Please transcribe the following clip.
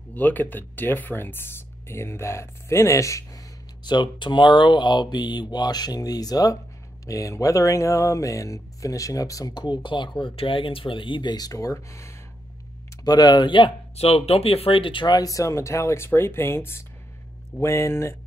Look at the difference in that finish. So tomorrow I'll be washing these up and weathering them and finishing up some cool Clockwork Dragons for the eBay store. But yeah, so don't be afraid to try some metallic spray paints when